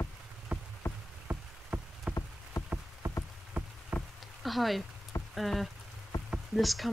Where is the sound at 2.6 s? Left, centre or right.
Left.